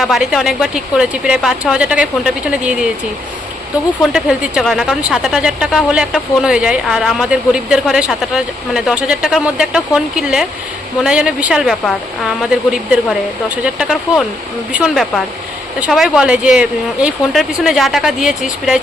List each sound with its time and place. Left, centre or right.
0.0 s speech: centre
4.1 s speech: centre
13.7 s speech: centre